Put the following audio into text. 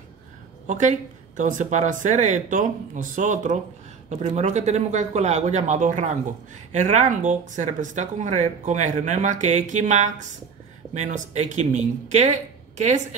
Ok, entonces para hacer esto, nosotros lo primero que tenemos que calcular es algo llamado rango. El rango se representa con R, no es más que X max menos X min. ¿Qué es?